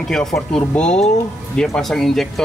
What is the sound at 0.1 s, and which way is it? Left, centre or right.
A man's voice, centre.